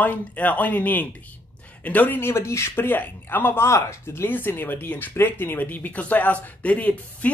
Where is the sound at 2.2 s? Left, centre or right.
Left.